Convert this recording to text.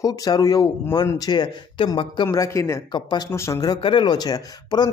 ખૂબ સારું એવું મન છે તે મક્કમ રાખીને કપાસનો સંગ્રહ કરેલો છે. પરંતુ